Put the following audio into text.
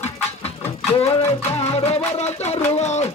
போலை பாட வர தருவான்.